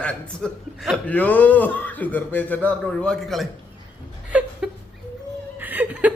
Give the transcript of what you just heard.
അയ്യോ, sugar patient പറഞ്ഞ് ഒഴിവാക്കി കളയും.